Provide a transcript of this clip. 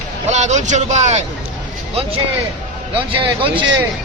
बोला, 200 रुपये, 200, 200, 200.